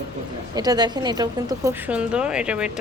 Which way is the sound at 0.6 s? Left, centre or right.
Centre.